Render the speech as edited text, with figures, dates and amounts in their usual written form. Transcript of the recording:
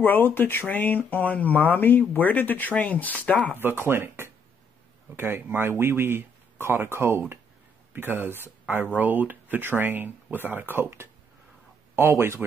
Rode the train on mommy? Where did the train stop? The clinic. Okay, my wee-wee caught a cold because I rode the train without a coat. Always wear.